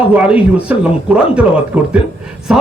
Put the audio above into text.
আলাইহি ওয়াসাল্লাম কোরআন তেলাওয়াত করতেন।